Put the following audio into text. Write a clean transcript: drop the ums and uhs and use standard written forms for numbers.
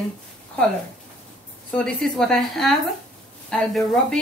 Color. So this is what I have. I'll be rubbing.